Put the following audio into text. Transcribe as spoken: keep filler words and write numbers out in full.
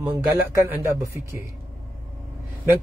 Menggalakkan anda berfikir. Dan